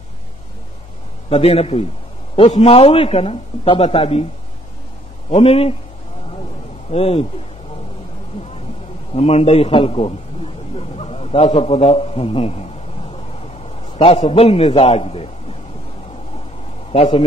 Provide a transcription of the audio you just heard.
په دې نه پوهېږي. اوس ما ووی که نه تبع تابعي ومې وي منډۍ خلکو، تاسو په دا تاسو بل مزاج دی. تاسو.